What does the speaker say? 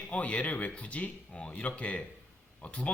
얘를 왜 굳이 이렇게 두 번.